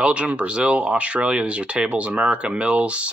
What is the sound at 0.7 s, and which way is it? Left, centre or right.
Speech, right.